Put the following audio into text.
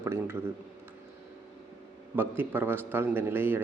படுகின்றது. பக்தி பரவசத்தால் இந்த நிலையை.